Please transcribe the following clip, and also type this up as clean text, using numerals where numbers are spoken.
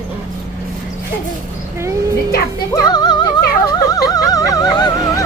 เดี๋ยวจับเดี๋ยวจับเดี๋ยวจับ